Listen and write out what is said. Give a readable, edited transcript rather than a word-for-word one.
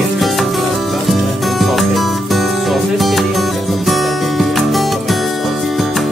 Recipe आपका होता है सॉसेज। सॉसेज के लिए हमने सबसे पहले लिया है टोमेटो सॉस।